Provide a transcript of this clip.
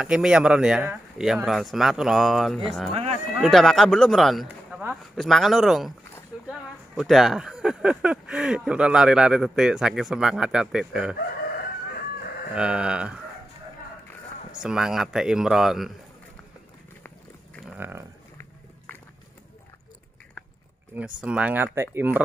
Kimi ya, Mron ya. Iya, Mron, semangat Ron. Ya, semangat, semangat. Udah makan belum, Ron? Apa? Wis makan urung? Sudah, Mas. Udah. Imron lari-lari titik saking semangatnya titik tuh. Semangat teh Imron. Semangat teh Imron.